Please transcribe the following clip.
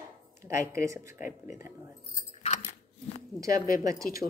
Like करें, subscribe करें। धन्यवाद। जब वे बच्ची छोटी।